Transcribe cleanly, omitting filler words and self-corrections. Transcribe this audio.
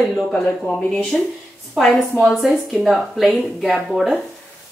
Yellow colour combination, పైన small size, కింద plain gap border.